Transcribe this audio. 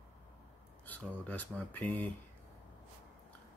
So that's my opinion.